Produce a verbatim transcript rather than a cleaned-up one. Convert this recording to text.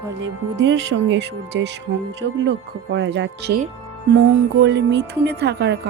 ফলে বুধের সঙ্গে সূর্যের সংযোগ লক্ষ্য করা যাচ্ছে। মঙ্গল মিথুনে থাকার।